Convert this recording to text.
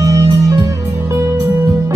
(no speech)